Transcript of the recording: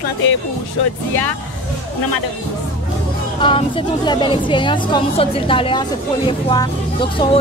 Lan te ye pou ou jodi a nan Madan Ribous? Se te yon trè bèl eksperyans, kòm ou sot di l talè a, se premye fwa, donk se yon.